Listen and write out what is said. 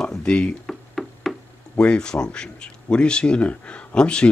The wave functions. What do you see in there? I'm seeing